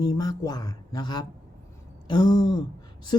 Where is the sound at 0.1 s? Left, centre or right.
Centre.